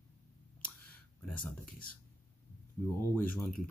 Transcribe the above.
But that's not the case. We will always run through.